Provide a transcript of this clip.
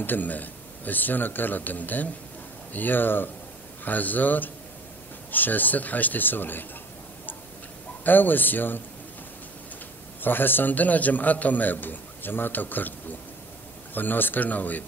Dimdim e. Isyana Kela Dimdim ya 1680 salê. Ew isyan xwehesandina cemaeta me bû, cemaeta Kurd bû, xwe naskirina wê.